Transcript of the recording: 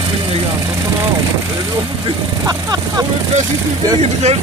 Fängt nicht an, pass mal auf. Um pressen die Wege drin.